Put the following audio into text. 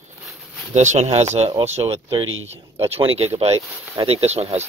This one has also a 20 gigabyte. I think this one has